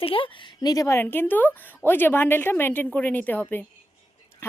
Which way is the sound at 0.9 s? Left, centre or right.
Left.